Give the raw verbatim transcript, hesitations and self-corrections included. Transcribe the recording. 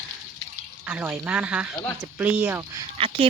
อร่อยมากนะคะ มันจะเปรี้ยวอาคี